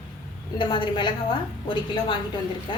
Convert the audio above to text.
இந்த மாதிரி மிளகாவாக 1 கிலோ வாங்கிட்டு வந்திருக்கேன்.